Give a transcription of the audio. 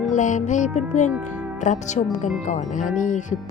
รงแรมให้เพื่อนๆรับชมกันก่อนนะคะ นี่คือ